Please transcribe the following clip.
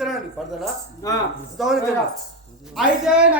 పడతాడా? అయితే.